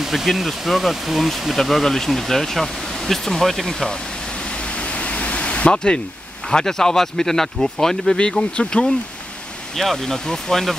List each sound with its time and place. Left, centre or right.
0.0 s speech: centre
4.5 s pink noise: left
6.5 s speech: centre
9.8 s speech: centre